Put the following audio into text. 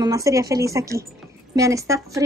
Mamá sería feliz aquí. Vean, está